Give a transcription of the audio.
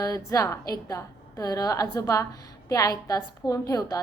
जा एकदा. तर आजोबा ते ऐकताच फोन ठेवतात.